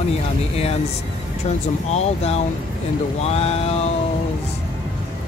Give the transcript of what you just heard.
On the ends, turns them all down into Wiles.